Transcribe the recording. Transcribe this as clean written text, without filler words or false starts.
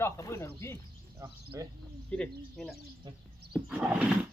ดอกกระบื้อน่ะลูกพี่ เอาเฮ้ย คิดดิ นี่แหละ